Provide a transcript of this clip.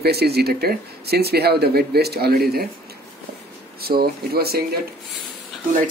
Waste is detected since we have the wet waste already there. So it was saying that two lights.